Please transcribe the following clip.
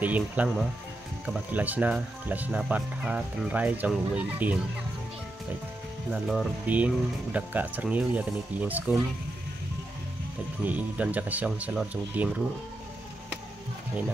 Ying plang ma ka ba kilaisna patha tenrai jong wei ding na lor bing udaka serngiu ya kani ki ying skum ni don jaka syong selor jong ding ru.